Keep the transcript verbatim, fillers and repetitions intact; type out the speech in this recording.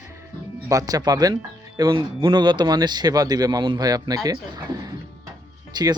বাচ্চা পাবেন এবং গুণগত মানের সেবা দিবে মামুন ভাই আপনাকে। আচ্ছা। ঠিক আছে।